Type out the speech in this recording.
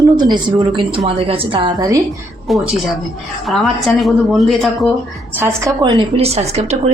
নতুন রেসিপিগুলো কিন্তু তোমাদের কাছে তাড়াতাড়ি পৌঁছে যাবে। আর আমার চ্যানেল কোনো বন্ধু হয়ে থাকো, সাবস্ক্রাইব করে নি, প্লিজ সাবস্ক্রাইবটা করে।